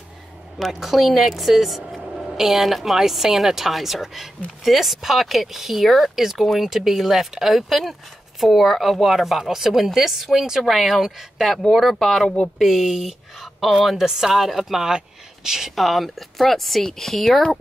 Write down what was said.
My Kleenexes and my sanitizer. This pocket here is going to be left open for a water bottle. So when this swings around, that water bottle will be on the side of my front seat here.